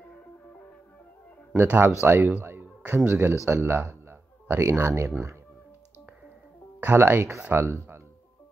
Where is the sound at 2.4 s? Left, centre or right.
Right.